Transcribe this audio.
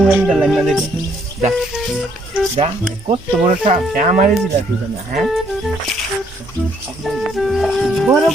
Line দে, যা যা, কত বড় সাহস, আমারই জিজ্ঞাসা না, হ্যাঁ। বড়।